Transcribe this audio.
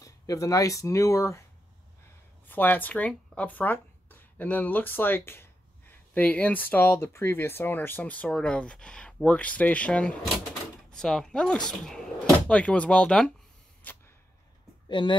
You have the nice newer flat screen up front, and then it looks like they installed, the previous owner, some sort of workstation. So that looks like it was well done. And